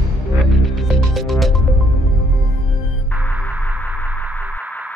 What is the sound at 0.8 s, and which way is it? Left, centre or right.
Music, centre.